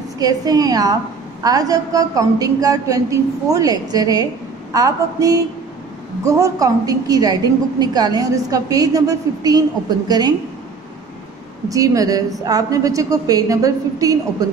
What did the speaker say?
कैसे हैं आप? आज आपका काउंटिंग का 24 लेक्चर है। आप अपनी गौहर काउंटिंग की राइटिंग बुक निकालें और इसका page number 15 open करें। जी मदर्स, आपने बच्चे को page number 15 open.